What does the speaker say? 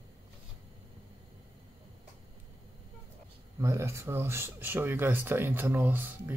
Might as well show you guys the internals.